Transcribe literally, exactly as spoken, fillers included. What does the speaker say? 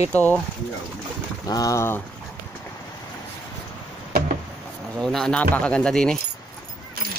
Ito. Ah. So na napakaganda din eh.